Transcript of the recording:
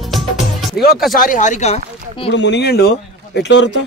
ఇగో ఒక్కసారి హారిక ఇప్పుడు మునిగిండు, ఎట్లా వరుతావు?